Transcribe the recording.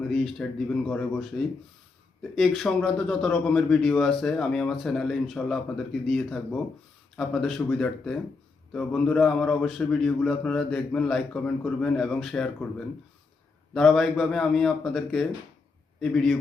Restart দিবেন ঘরে বসেই। তো এক সংক্রান্ত যত রকমের ভিডিও আছে আমি আমার চ্যানেলে ইনশাল্লাহ আপনাদেরকে দিয়ে থাকবো আপনাদের সুবিধার্থে। তো বন্ধুরা, আমার অবশ্যই ভিডিওগুলো আপনারা দেখবেন, লাইক কমেন্ট করবেন এবং শেয়ার করবেন। ধারাবাহিকভাবে আমি আপনাদেরকে এই ভিডিও।